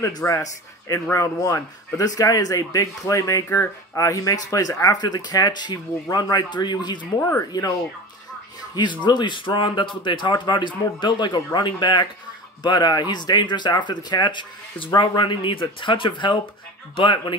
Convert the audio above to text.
Address in round one. But this guy is a big playmaker. He makes plays after the catch. He will run right through you. He's more, you know, he's really strong. That's what they talked about. He's more built like a running back, but he's dangerous after the catch. His route running needs a touch of help, but when he